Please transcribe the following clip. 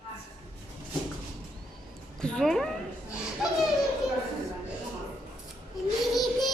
Kuzum.